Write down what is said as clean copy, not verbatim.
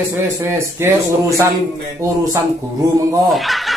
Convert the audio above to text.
Wis, wis, wis, ki urusan guru mengko.